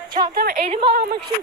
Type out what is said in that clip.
Çantamı elime almak için.